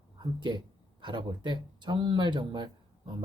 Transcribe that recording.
함께 바라볼 때 정말 정말.